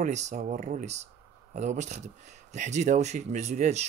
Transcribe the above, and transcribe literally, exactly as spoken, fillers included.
Relais، ها هو ال relais، هذا هو باش تخدم الحديد. ها هو شي معزول هاد.